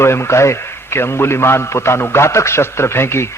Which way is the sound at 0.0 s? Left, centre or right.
Left.